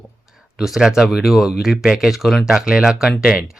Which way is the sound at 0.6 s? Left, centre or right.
Centre.